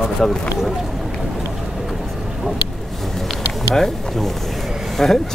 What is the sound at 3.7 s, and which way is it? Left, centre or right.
Speech, centre.